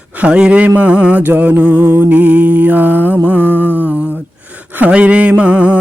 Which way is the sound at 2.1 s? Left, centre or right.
Right.